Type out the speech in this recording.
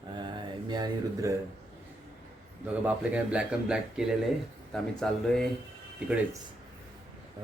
मी आणि रुद्र दोघं बापले काय black and black केलेले आहे. तर आम्ही चाललो आहे तिकडेच.